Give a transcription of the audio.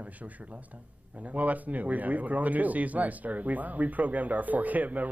Have a show shirt last time. I know. Well, that's new. We've grown The new too. season we started. We've reprogrammed our 4K of memory.